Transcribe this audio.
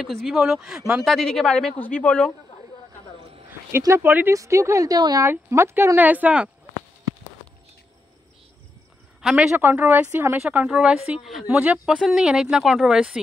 कुछ भी बोलो, ममता दीदी के बारे में कुछ भी बोलो। इतना पॉलिटिक्स क्यों खेलते हो यार, मत करो ना ऐसा। हमेशा कंट्रोवर्सी, हमेशा कंट्रोवर्सी, मुझे पसंद नहीं है ना इतना कंट्रोवर्सी।